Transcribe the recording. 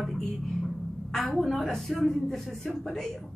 Y hago una oración de intercesión por ellos.